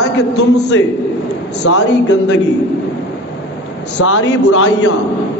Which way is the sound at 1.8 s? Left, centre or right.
Left.